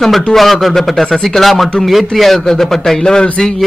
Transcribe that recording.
number 2 ஆக கருதப்பட்ட சசிகலா மற்றும் A3 ஆக கருதப்பட்ட இளவரசி,